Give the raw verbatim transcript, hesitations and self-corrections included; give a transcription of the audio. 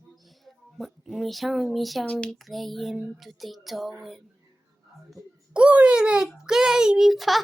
Mieszałem, mieszałem, klejem tutaj całym. Kurde, klej mi.